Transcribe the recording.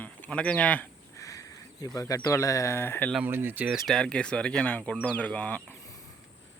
வணக்கங்க. இப்போ கட்டுவேலை எல்லாம் முடிஞ்சிச்சு. ஸ்டேர் கேஸ் வரைக்கும் நாங்கள் கொண்டு வந்திருக்கோம்.